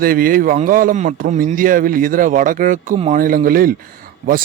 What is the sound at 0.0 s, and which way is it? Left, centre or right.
A man's voice, right.